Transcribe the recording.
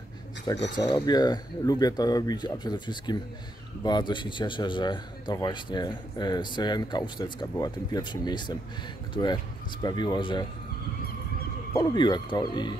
Z tego, co robię, lubię to robić, a przede wszystkim bardzo się cieszę, że to właśnie Syrenka Ustecka była tym pierwszym miejscem, które sprawiło, że polubiłem to i